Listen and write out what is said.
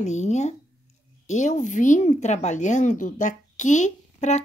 Linha, eu vim trabalhando daqui pra